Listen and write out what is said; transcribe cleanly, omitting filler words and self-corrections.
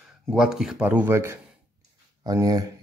Gładkich parówek, a nie